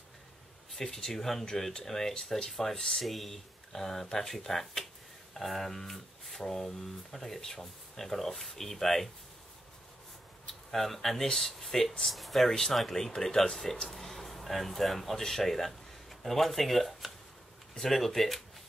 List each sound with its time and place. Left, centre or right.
0.9 s speech: centre
3.0 s speech: centre
10.7 s speech: centre
12.4 s speech: centre